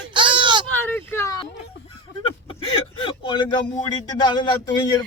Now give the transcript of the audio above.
இருக்கா? ஒழுங்கா மூடிட்டு நானும் நான் தூங்கி.